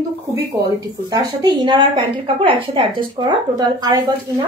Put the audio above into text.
কিন্তু খুবই কোয়ালিটিফুল। তার সাথে ইনার আর প্যান্টের কাপড় একসাথে অ্যাডজাস্ট করা, টোটাল 2.5 গজ ইনার।